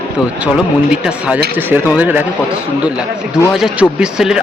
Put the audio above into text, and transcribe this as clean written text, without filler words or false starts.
তো চলো মন্দিরটা সাজাচ্ছে সেটা তোমাদেরকে দেখে কত সুন্দর লাগছে। 2024 সালের।